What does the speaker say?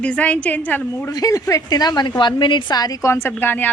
Design చేయించాలి 3000 పెట్టినా మనకి 1 minute sari concept కానీ.